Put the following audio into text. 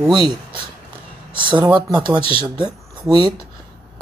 With, सर्वात महत्त्वाचे शब्द, विथ.